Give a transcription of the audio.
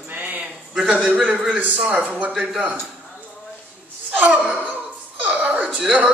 Because they're really, really sorry for what they've done. Sorry, I hurt you. It hurt.